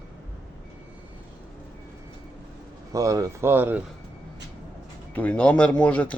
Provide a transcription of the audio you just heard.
Фари, фари. Туй номер може.